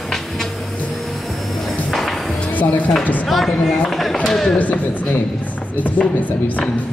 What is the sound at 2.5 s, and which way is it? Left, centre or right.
Speech, left.